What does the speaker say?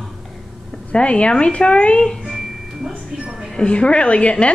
Is that yummy, Tori? You're really getting